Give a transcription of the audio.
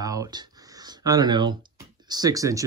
I don't know, 6 inches.